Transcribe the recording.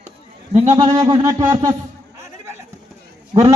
ನಿಂಗಮ್ಮದೇವಿ Gujanatti versus.